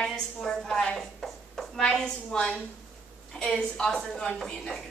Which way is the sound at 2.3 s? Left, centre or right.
Left.